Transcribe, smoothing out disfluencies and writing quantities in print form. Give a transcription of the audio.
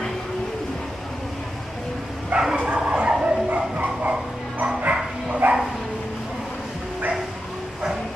(no speech)